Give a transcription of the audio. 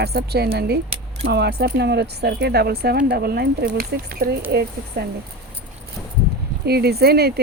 WhatsApp చేయండి. మా WhatsApp number వచ్చేసరికి 7799666386 అండి. ఈ డిజైన్ అయితే.